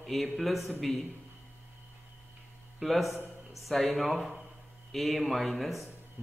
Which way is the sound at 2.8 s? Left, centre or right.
Centre.